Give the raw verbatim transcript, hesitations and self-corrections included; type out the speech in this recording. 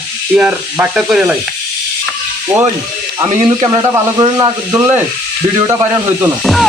তুই আর বাগটা করে লাই। ওই আমি কিন্তু ক্যামেরাটা ভালো করে না ধরলে ভিডিওটা ভাইরাল হইতো না।